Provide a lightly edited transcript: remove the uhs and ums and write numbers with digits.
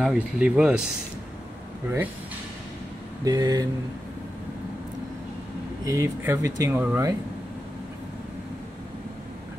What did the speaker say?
Now it's reverse, correct? Then if everything alright.